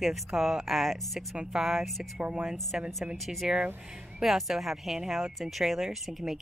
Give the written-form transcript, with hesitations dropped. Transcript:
Give us a call at 615-641-7720. We also have handhelds and trailers and can make